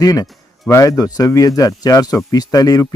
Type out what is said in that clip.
વધીને વાયદો 26,445 રૂપિયા.